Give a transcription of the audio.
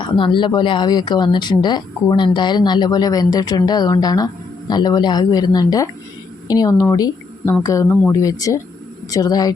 നല്ലപോലെ ആവിയൊക്കെ വന്നിട്ടുണ്ട്. കൂൺ എന്തായാലും നല്ലപോലെ വെന്തിട്ടുണ്ട്, അതുകൊണ്ടാണ് നല്ലപോലെ ആവി വരുന്നുണ്ട്. ഇനി ഒന്നുകൂടി നമുക്കതൊന്ന് മൂടി വെച്ച് ചെറുതായിട്ട്.